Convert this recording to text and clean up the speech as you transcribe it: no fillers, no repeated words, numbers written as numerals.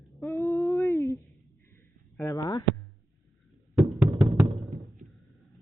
โอ้ย อะไรวะ